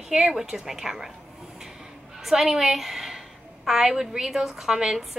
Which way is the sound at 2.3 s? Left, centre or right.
Centre.